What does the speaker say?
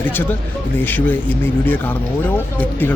മരിച്ചത്. ഇന്ന് യേശുവെ, ഇന്ന് ഈ വീഡിയോ കാണുന്ന ഓരോ വ്യക്തികളും.